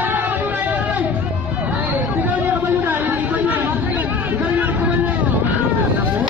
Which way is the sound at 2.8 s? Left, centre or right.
Right.